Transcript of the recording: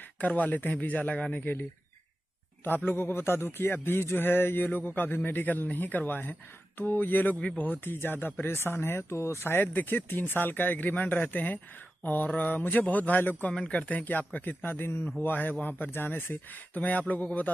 करवा लेते हैं वीज़ा लगाने के लिए। तो आप लोगों को बता दूं कि अभी जो है ये लोगों का भी मेडिकल नहीं करवाए हैं, तो ये लोग भी बहुत ही ज़्यादा परेशान हैं। तो शायद देखिए 3 साल का एग्रीमेंट रहते हैं। और मुझे बहुत भाई लोग कमेंट करते हैं कि आपका कितना दिन हुआ है वहाँ पर जाने से, तो मैं आप लोगों को बता